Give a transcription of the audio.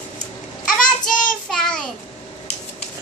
About Jimmy Fallon.